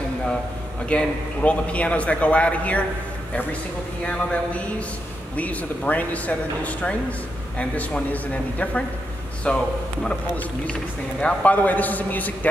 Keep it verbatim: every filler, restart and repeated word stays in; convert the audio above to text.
And uh, again, with all the pianos that go out of here, every single piano that leaves, leaves with a brand new set of new strings, and this one isn't any different. So I'm gonna pull this music stand out. By the way, this is a music desk.